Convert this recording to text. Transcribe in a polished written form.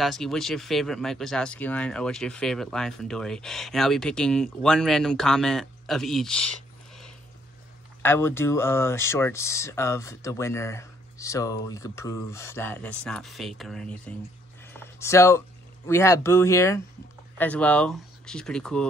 Wazowski, what's your favorite Mike Wazowski line, or what's your favorite line from Dory? And I'll be picking one random comment of each. I will do shorts of the winner so you can prove that it's not fake or anything. So we have Boo here as well. She's pretty cool.